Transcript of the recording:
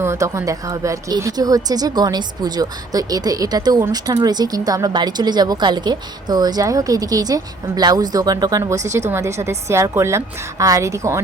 তখন দেখা হবে আর কি। এদিকে হচ্ছে যে গণেশ পুজো, তো এটাতেও অনুষ্ঠান রয়েছে, কিন্তু আমরা বাড়ি চলে যাব কালকে। তো যাই হোক, এদিকে এই যে ব্লাউজ দোকান টোকান বসেছে, তোমাদের সাথে শেয়ার করলাম। আর এদিকে।